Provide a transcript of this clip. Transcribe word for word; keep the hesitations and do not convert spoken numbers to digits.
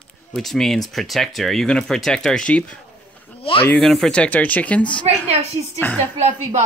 Which means protector. Are you gonna protect our sheep? Yes. Are you gonna protect our chickens? Right now she's just a fluffy ball.